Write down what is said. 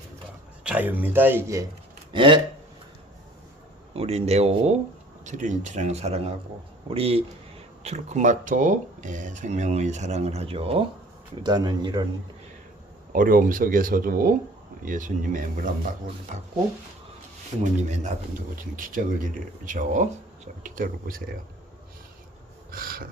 자유입니다, 이게. 예. 우리 네오 트리니티랑 사랑하고 우리 투르크막도 예, 생명의 사랑을 하죠. 유다는 이런 어려움 속에서도 예수님의 물 한 방울을 받고 부모님의 나병도 고치는 기적을 이루죠. 자, 기도를 보세요.